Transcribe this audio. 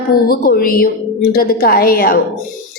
പൂവ് കൊഴിയും, എന്നിട്ടത് കായയാവും.